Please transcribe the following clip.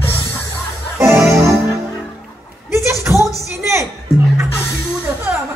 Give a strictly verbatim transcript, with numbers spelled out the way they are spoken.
你这是空心的，啊，是有就好啊嘛。